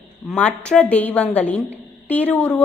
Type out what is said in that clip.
மற்ற தெய்வங்களின் திருவுருவ.